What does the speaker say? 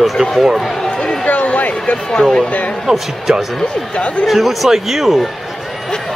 Good form. Look at the girl in white. Good form right there. No, she doesn't. She does. She looks like you.